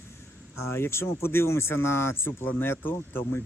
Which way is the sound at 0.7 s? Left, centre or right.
Left.